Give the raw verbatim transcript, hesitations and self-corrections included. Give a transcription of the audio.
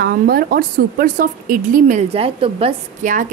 सांभर और super soft idli मिल जाए तो बस क्या।